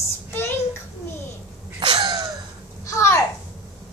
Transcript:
Spank me. Hard.